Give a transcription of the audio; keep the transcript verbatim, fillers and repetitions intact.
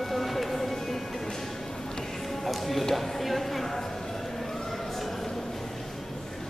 You're done. Are you okay?